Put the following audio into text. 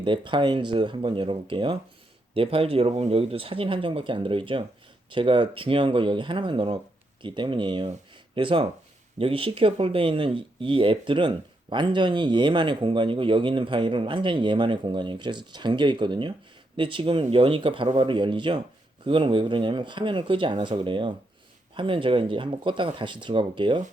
내 Files 한번 열어볼게요. 내 Files 열어보면 여기도 사진 한 장밖에 안 들어있죠. 제가 중요한 거 여기 하나만 넣어놨기 때문이에요. 그래서 여기 secure 폴더에 있는 이 앱들은 완전히 얘만의 공간이고 여기 있는 파일은 완전히 얘만의 공간이에요. 그래서 잠겨 있거든요. 근데 지금 여니까 바로바로 열리죠. 그거는 왜 그러냐면 화면을 끄지 않아서 그래요. 화면 제가 이제 한번 껐다가 다시 들어가 볼게요.